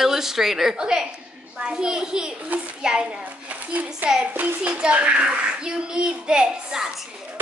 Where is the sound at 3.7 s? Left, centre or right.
Right; by 6.9 s centre.